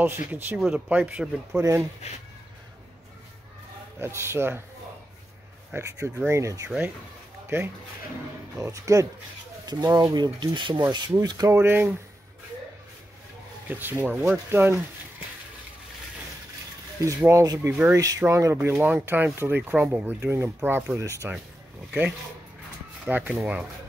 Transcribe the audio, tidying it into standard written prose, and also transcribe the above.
You can see where the pipes have been put in. That's extra drainage, right? Okay, so it's good. Tomorrow we'll do some more smooth coating, get some more work done. These walls will be very strong. It'll be a long time till they crumble. We're doing them proper this time. Okay? Back in a while.